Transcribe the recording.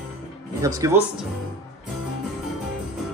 Ich hab's gewusst.